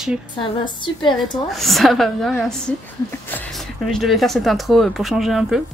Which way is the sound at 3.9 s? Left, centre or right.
Centre.